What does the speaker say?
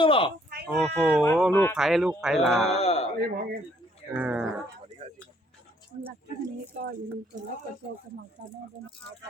โอ้โห ลูกไผ่ลูกไผ่ลา สำหรับคลิปนี้ก็อย่าลืมกดไลค์กดแชร์สมอง channel ด้วยนะคะ